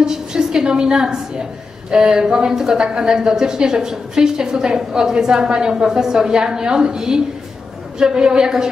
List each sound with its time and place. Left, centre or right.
0.0 s a woman's voice: centre